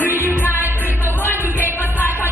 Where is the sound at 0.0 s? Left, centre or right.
Right.